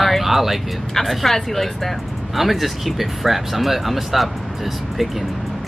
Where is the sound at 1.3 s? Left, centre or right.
Centre.